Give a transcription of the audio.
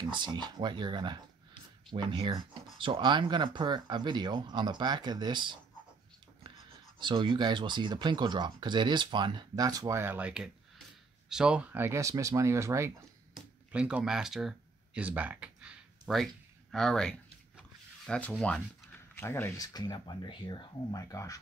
And see what you're gonna win here. So I'm gonna put a video on the back of this so you guys will see the Plinko drop, because it is fun. That's why I like it. So I guess Miss Money was right. Plinko Master is back, right? All right, that's one. I gotta just clean up under here. Oh my gosh.